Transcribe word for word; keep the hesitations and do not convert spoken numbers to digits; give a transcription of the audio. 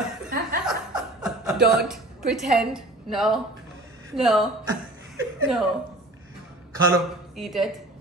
Don't pretend. No. No. No. खा लो। Eat it.